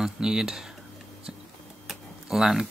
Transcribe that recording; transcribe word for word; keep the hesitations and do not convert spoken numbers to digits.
Don't need LAN.